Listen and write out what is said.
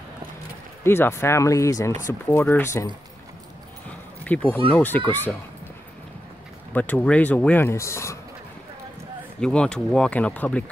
These are families and supporters and people who know sickle cell. But to raise awareness, you want to walk in a public